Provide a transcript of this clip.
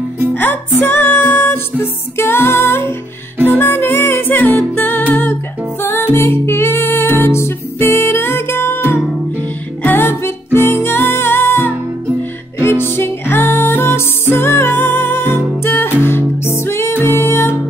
I touch the sky and my knees hit the ground. Find me here at your feet again. Everything I am, reaching out, I surrender. Come sweep me up.